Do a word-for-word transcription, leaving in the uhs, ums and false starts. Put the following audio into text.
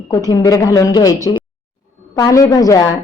कोथिंबीर घालून घ्यायची. पालेभाज्या.